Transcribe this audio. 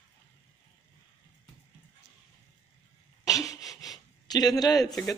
Тебе нравится?